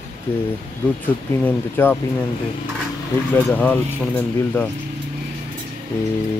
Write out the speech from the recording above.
تے دودھ شودھ پیندے ہن تے چاہ پیندے ہن تے ہک ٻئے دا حال سݨدے ہن دل دا۔ تے۔